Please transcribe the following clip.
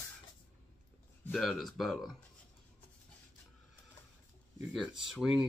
Dead is better. You get Sweeney.